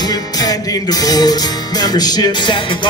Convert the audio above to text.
With pending divorce, memberships at the